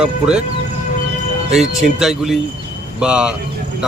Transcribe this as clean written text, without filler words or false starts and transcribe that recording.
করে এই ছিনতাইগুলি বা।